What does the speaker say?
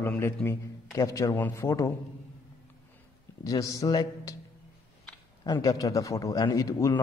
Let me capture one photo. Just select and capture the photo, and it will